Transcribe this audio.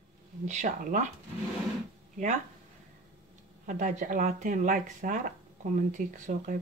Insha Allah. Ya haddaa jeclaateen, like saara, commenti kasoo qayb.